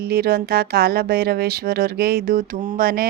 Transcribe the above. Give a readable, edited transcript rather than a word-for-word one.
ಇಲ್ಲಿರುವಂತಹ ಕಾಲಭೈರವೇಶ್ವರರಿಗೆ ಇದು ತುಂಬಾನೇ.